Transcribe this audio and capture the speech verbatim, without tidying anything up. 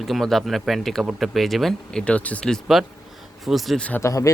মধ্যে আপনারা প্যান্টের কাপড়টা পেয়ে যাবেন। এটা হচ্ছে স্লিভস পার্ট, ফুল স্লিভস হাতা হবে।